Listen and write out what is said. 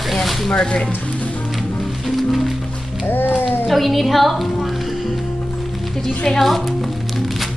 Auntie Margaret. Oh, you need help? Did you say help?